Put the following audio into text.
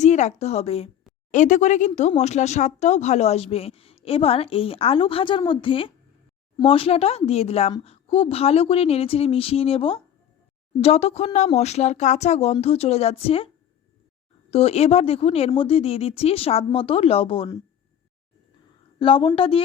ভিজিয়ে রাখতে হবে, এতে করে কিন্তু মশলার স্বাদটাও ভালো আসবে। এবার এই আলু ভাজার মধ্যে মশলাটা দিয়ে দিলাম। খুব ভালো করে নেড়েচেড়ে মিশিয়ে নেব যতক্ষণ না মশলার কাঁচা গন্ধ চলে যাচ্ছে। তো এবার দেখুন এর মধ্যে দিয়ে দিচ্ছি স্বাদ মতো লবণ। লবণটা দিয়ে